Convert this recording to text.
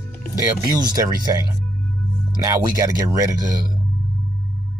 They abused everything. Now we got to get ready to.